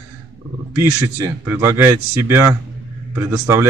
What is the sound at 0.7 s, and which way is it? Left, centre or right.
Speech, centre.